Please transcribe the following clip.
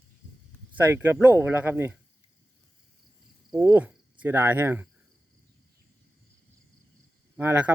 ใส่เกือบโลไปแล้วครับนี่ โอ้เสียดายแห้ง มาแล้วครับ